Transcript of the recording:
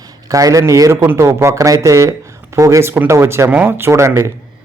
కాయలన్నీ ఏరుకుంటూ పక్కనైతే పోగేసుకుంటూ వచ్చాము. చూడండి.